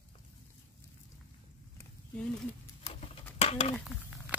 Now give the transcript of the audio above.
Này này này. Này.